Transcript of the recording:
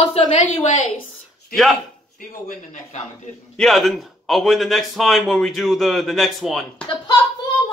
Awesome anyways. Yeah. Steve will win the next competition. Yeah, then I'll win the next time when we do the next one. The part 4.